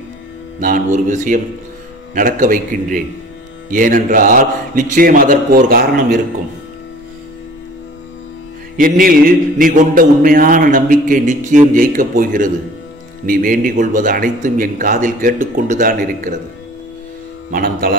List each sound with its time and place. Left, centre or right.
0.6 s mantra: right
8.7 s mantra: right
17.5 s mantra: right